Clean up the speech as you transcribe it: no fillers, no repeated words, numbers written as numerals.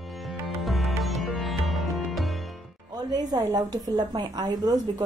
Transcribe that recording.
Always I love to fill up my eyebrows because